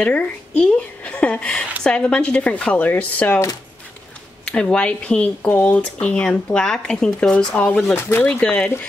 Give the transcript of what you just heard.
Glittery. So I have a bunch of different colors. So I have white, pink, gold, and black. I think those all would look really good.